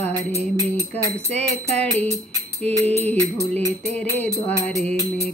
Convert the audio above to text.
में कब से खड़ी, भोले तेरे द्वारे में।